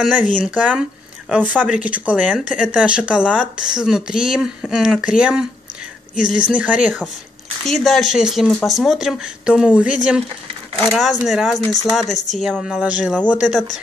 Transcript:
Новинка в фабрике Чоколенд. Это шоколад, внутри крем из лесных орехов. И дальше, если мы посмотрим, то мы увидим разные-разные сладости я вам наложила. Вот этот.